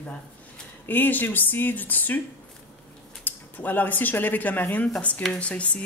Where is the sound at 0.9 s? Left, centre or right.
Left.